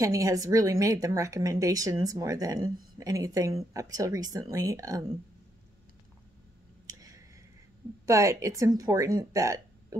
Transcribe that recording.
Kenny has really made them recommendations more than anything up till recently. But it's important that